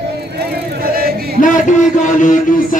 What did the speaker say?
लाठी गोली की।